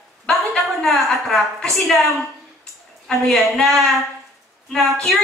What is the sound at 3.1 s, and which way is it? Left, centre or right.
Speech, centre.